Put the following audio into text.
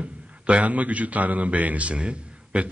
dayanma gücü Tanrı'nın beğenisini ve